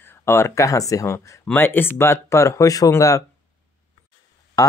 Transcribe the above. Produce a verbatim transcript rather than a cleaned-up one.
और कहाँ से हों। मैं इस बात पर खुश होऊंगा।